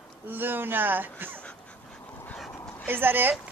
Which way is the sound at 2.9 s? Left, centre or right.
Right.